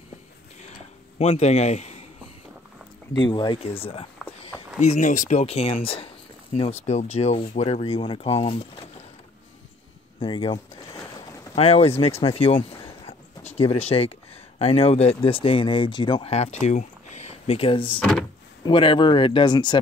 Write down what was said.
One thing I do like is these no spill cans, no spill Jill, whatever you want to call them. There you go. I always mix my fuel, just give it a shake. I know that this day and age you don't have to, because whatever, it doesn't separate.